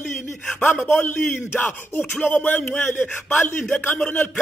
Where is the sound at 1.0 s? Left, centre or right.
Left.